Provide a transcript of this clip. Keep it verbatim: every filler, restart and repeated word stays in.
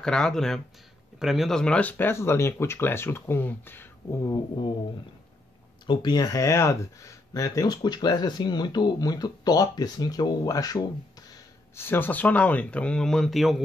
Lacrado, né? Para mim, uma das melhores peças da linha Cult Classic, junto com o, o, o Pinhead, né? Tem uns Cult Classic assim muito, muito top, assim, que eu acho sensacional, né? Então eu mantenho alguns.